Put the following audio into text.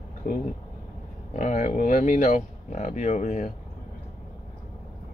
Cool. All right. Well, let me know. I'll be over here.